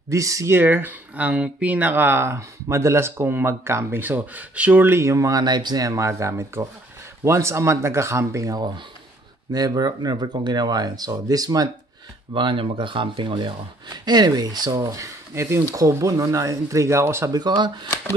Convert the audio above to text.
This year, ang pinaka madalas kong mag-camping. So, surely yung mga knives na yan magagamit ko. Once a month nagka-camping ako. Never, never kong ginawa yun. So, this month, abangan nyo, magka-camping ulit ako. Anyway, so, ito yung Kobo, no, na-intriga ako. Sabi ko, ah,